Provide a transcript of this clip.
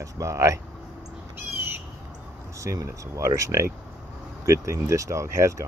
Pass by. Assuming it's a watersnake. Good thing this dog has gone.